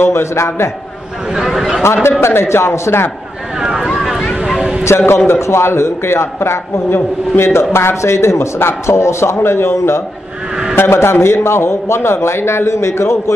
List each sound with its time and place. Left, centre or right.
0.0 s a man's voice: left
1.3 s speech: centre
2.0 s a man's voice: left
3.6 s a sound: centre
4.8 s a man's voice: left
9.4 s a man's voice: left